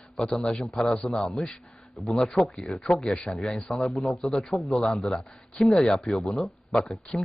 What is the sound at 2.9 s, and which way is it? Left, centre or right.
Speech, centre.